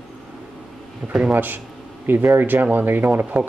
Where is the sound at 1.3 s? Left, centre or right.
Right.